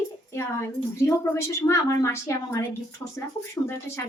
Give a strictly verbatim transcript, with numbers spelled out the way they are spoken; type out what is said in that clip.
আহ, গৃহপ্রবেশের সময় আমার মাসি আমার মারে গিফট করছিল, খুব সুন্দর একটা শাড়ি।